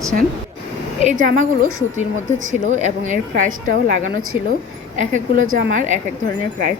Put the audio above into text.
এই জামাগুলো সুতির মধ্যে ছিল এবং এর প্রাইসটাও লাগানো ছিল। এক একগুলো জামার এক এক ধরনের প্রাইস।